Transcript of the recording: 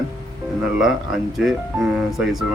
എന്നുള്ള 5 സൈസുകളാണ്.